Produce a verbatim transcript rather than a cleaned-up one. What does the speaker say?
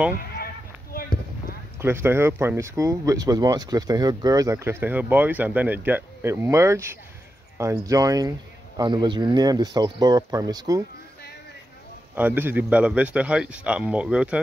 Clifton Hill Primary School, which was once Clifton Hill Girls and Clifton Hill Boys, and then it get it merged and joined and was renamed the Southborough Primary School. And this is the Bella Vista Heights at Mount Wilton.